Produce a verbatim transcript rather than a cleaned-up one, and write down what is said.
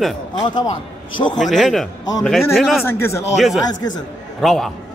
آه طبعا شوكها قليل. من هنا لغاية آه من هنا هنا هنا مثلا جزل. آه لو جزل. عايز جزل. روعه.